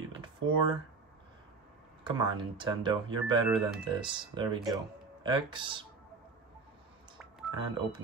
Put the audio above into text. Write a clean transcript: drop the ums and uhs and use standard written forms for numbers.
Event 4. Come on, Nintendo, you're better than this. There we go. X. And open.